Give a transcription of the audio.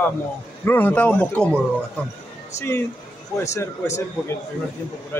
No nos notábamos cómodos, Gastón. Sí, puede ser, porque el primer tiempo por ahí.